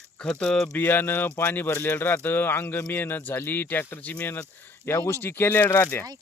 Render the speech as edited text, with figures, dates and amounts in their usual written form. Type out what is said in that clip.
खतं, बियाणं, पाणी भरलेलं राहतं, अंग मेहनत झाली, ट्रॅक्टरची मेहनत, या गोष्टी केलेल्या राहत्या.